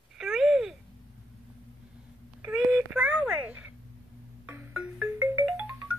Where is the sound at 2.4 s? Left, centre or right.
Centre.